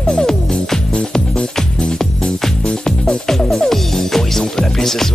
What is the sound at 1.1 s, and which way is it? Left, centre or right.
Music, centre.